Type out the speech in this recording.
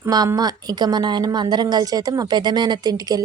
మా అమ్మ ఇంకా మా నాయనమ్మ అందరం కలిసి అయితే మా పెద్ద మేనత్త ఇంటికి.